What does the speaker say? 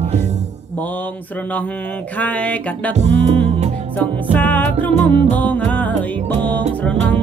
បងស្រណោះខែកដឹកសង្សារក្រមុំបងអើយបងស្រណោះ។